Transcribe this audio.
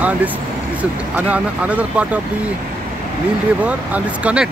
And this is another part of the Nile River, and this connect.